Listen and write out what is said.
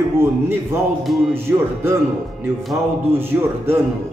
Nivaldo Giordano. Nivaldo Giordano.